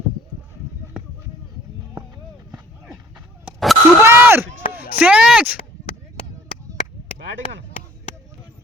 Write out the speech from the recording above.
Super six. Batting అన్న.